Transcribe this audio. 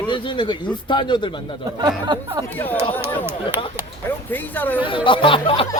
대신에 그 인스타녀들 만나잖아. 아, 형 게이잖아요.